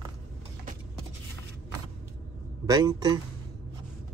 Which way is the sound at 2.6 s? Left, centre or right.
Centre.